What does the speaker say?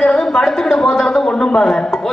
படுத்துக்கிட்டு போத்துறது ஒண்ணும் பாங்க.